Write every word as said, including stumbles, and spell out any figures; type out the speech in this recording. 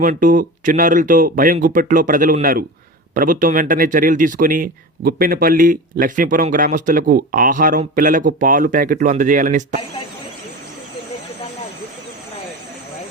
అంటూ చిన్నారులతో భయం గుప్పెట్లో ప్రజలు ఉన్నారు. ప్రభుత్వం వెంటనే చర్యలు తీసుకుని గుప్పెనపల్లి, లక్ష్మీపురం గ్రామస్తులకు ఆహారం, పిల్లలకు పాలు ప్యాకెట్లు అందజేయాలని.